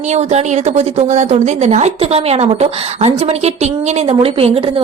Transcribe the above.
தண்ணியை ஊற்றாலும் இழுத்து போத்தி தூங்க தான் தோணுது. இந்த ஞாயிற்றுக்கிழமை ஆனால் மட்டும் 5 மணிக்கே டிங்குன்னு இந்த முழிப்பு எங்கிட்ட இருந்து.